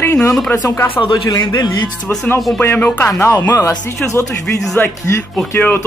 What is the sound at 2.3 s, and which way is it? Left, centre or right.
Speech, left.